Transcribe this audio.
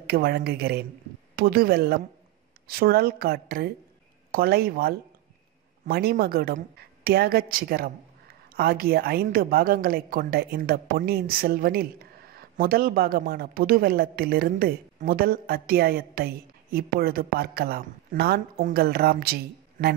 வழங்குகிறேன். புதுவெள்ளம், சுழல் காற்று, கொலைவாள், மணிமகுடம், தியாகச் சிகரம் ஆகிய 5 பாகங்களை கொண்ட இந்த பொன்னியின் செல்வனில் முதல் பாகமான புதுவெள்ளத்திலிருந்து முதல் அத்தியாயத்தை இப்பொழுது பார்க்கலாம். நான் உங்கள் ராம்ஜி. நன்றி.